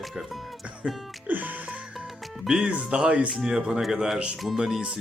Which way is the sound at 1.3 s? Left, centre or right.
Right.